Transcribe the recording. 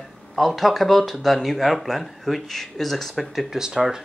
I'll talk about the new aeroplane, which is expected to start